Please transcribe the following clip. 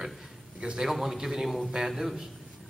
it because they don't want to give you any more bad news.